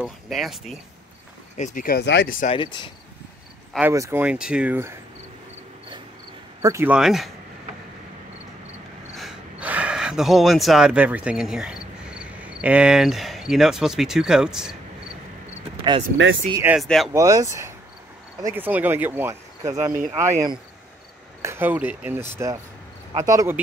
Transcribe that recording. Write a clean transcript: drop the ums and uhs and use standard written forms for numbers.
Nasty is because I decided I was going to Herculine the whole inside of everything in here. And you know it's supposed to be two coats. As messy as that was, I think it's only going to get one, because I mean, I am coated in this stuff. I thought it would be